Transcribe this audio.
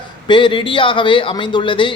பேரிடியாகவே அமைந்துள்ளது.